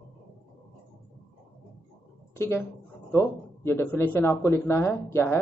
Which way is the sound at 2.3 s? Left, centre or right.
Centre.